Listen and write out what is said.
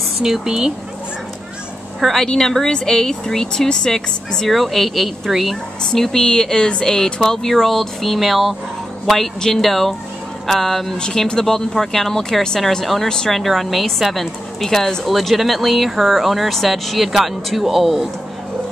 Snoopy. Her ID number is A3260883. Snoopy is a 12-year-old female white Jindo. She came to the Baldwin Park Animal Care Center as an owner surrender on May 7th because legitimately her owner said she had gotten too old.